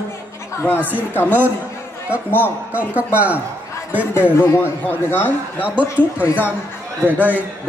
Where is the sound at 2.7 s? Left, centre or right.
Right.